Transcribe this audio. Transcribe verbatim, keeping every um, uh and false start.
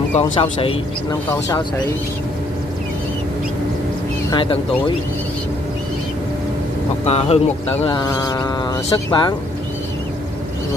Con sao xị, năm con sao xị, hai tuần tuổi hoặc hơn một tuần là xuất bán.